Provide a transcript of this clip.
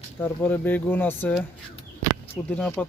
তারপরে বেগুন আছে, পুদিনা পাতা।